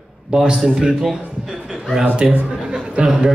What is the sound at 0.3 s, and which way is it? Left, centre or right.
Speech, right.